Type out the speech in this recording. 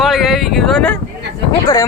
વાળી આવી ગયું ને, શું કરે?